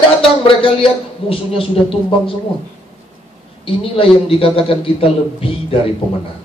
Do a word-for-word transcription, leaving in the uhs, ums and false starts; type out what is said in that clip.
Datang, mereka lihat musuhnya sudah tumbang semua. Inilah yang dikatakan kita lebih dari pemenang.